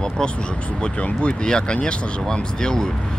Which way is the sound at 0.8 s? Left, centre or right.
Left.